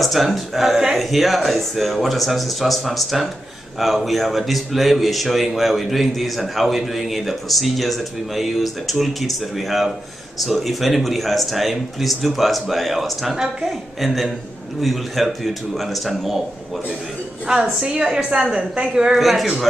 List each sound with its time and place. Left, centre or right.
0.0 s speech: centre
17.5 s a woman's voice: centre
19.1 s speech: centre